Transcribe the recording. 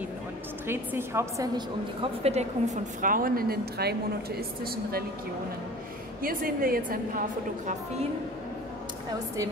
Und dreht sich hauptsächlich um die Kopfbedeckung von Frauen in den drei monotheistischen Religionen. Hier sehen wir jetzt ein paar Fotografien aus dem